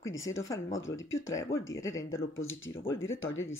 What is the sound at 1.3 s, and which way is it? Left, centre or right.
Speech, centre.